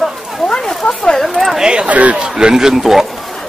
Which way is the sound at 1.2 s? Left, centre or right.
Centre.